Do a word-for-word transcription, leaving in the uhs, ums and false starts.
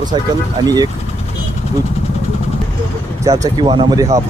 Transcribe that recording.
Motorcycle आणि एक दु- चारचाकी वाहनामध्ये हा.